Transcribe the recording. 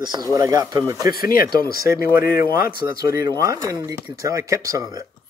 This is what I got from Epiphani. I told him to save me what he didn't want, so that's what he didn't want, and you can tell I kept some of it.